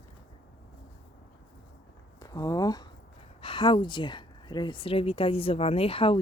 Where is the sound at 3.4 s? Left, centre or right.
Centre.